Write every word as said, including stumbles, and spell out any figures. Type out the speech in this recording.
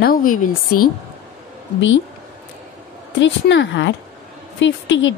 Now we will see B. Trishna had fifty-eight.